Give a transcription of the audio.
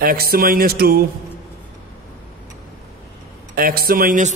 X minus 2, x minus.